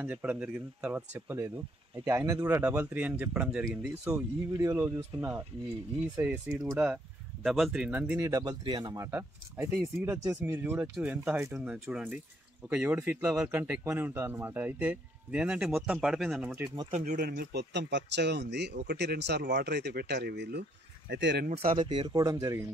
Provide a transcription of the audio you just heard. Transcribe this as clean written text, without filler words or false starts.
అని చెప్పడం జరిగింది, తర్వాత చెప్పలేదు. అయితే ఆయనది కూడా 33 అని చెప్పడం జరిగింది. సో ఈ వీడియోలో చూస్తున్న ఈ సీడ్ కూడా 33 నందిని 33 అన్నమాట. అయితే ఈ సీడ్ వచ్చేసి మీరు చూడొచ్చు ఎంత హైట్ ఉందో చూడండి, ఒక 7 ఫీట్ల వరకు అంటే ఎక్కువనే ఉంటుంది అనమాట. అయితే ఇదేంటంటే మొత్తం పడిపోయింది అనమాట. ఇటు మొత్తం చూడండి మీరు, మొత్తం పచ్చగా ఉంది. 1-2 సార్లు వాటర్ అయితే పెట్టారు వీళ్ళు. అయితే 2-3 సార్లు అయితే ఏరుకోవడం జరిగింది.